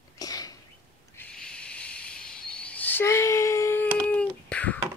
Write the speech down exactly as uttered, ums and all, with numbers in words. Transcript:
Shape.